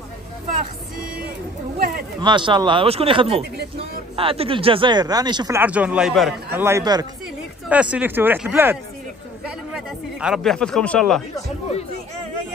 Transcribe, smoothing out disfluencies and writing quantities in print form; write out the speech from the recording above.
Farci هو هذا. ما شاء الله. وشكون يخدموا؟ دقلة نور. ديك الجزائر. راني نشوف العرجون، الله يبارك الله يبارك. سيليكتو. سيليكتو ريحه البلاد. سيليكتو كاع الأنواع تاع سيليكتو. ربي يحفظكم ان شاء الله.